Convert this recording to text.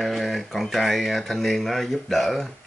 Con trai thanh niên nó giúp đỡ.